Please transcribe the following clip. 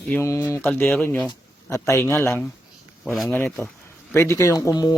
Yung kaldero nyo at tainga lang, walang ganito. Pwede kayong kumuha.